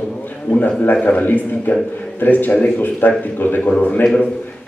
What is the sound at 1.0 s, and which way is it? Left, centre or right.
A man's voice, left.